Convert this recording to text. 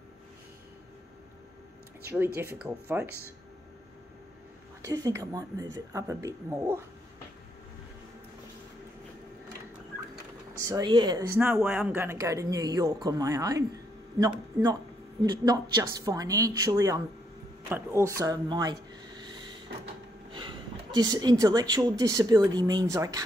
It's really difficult, folks. I do think I might move it up a bit more. So yeah, there's no way I'm going to go to New York on my own. Not just financially, but also my intellectual disability means I